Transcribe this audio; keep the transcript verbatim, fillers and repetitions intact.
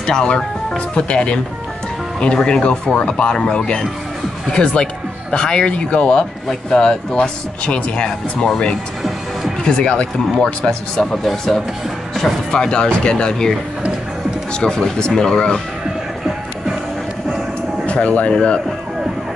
Dollar. Let's put that in. And we're gonna go for a bottom row again. Because like the higher you go up, like the, the less chance you have. It's more rigged. Because they got like the more expensive stuff up there. So let's try for five dollars again down here. Let's go for like this middle row. Try to line it up.